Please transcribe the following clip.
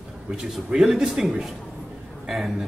Which is really distinguished. And